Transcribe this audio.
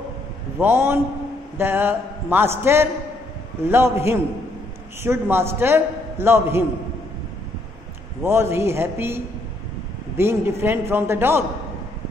Won't the master love him? Should master love him? Was he happy being different from the dog?